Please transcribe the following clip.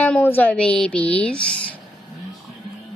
Mammals are babies.